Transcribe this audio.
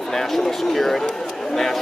National security, national.